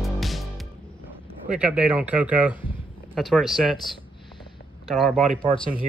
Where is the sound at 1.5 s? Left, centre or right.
Centre.